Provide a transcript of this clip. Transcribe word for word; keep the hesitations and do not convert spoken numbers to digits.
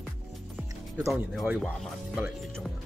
即係當然你可以話萬變不離其宗啦。